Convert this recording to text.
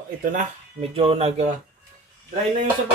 Ito na, medyo nag dry na yung sabaw.